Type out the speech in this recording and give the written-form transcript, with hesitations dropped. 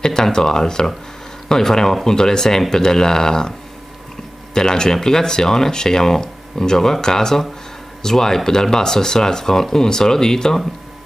E tanto altro. Noi faremo appunto l'esempio del lancio di applicazione, scegliamo un gioco a caso, swipe dal basso verso l'alto con un solo dito.